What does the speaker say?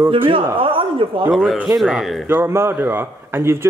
You're a killer. I'm in your car. You're a killer. You're a murderer, and you've just.